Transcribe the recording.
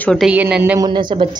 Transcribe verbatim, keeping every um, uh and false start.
छोटे ये नन्हे मुन्ने से बच्चे।